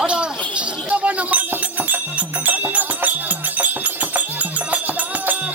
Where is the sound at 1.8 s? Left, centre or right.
Right.